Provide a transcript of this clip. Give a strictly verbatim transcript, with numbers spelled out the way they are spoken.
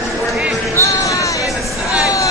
Five,